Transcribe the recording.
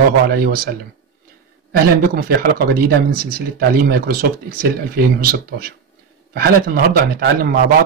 عليه وسلم. أهلا بكم في حلقة جديدة من سلسلة تعليم مايكروسوفت إكسل 2016. في حلقة النهاردة هنتعلم مع بعض.